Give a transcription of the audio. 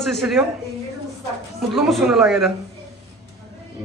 Nasıl hissediyorsun? Mutlu musun Alanya'da?